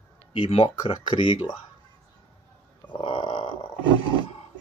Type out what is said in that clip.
I mokra krigla. Oh.